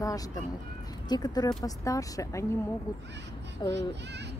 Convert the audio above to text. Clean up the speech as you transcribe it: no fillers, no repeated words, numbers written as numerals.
Каждому. Те, которые постарше, они могут.